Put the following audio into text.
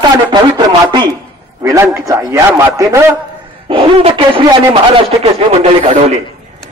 आणि पवित्र माती वेलांकीचा, या मातीनं हिंद केसरी आणि महाराष्ट्र केसरी मंडळी घडवली.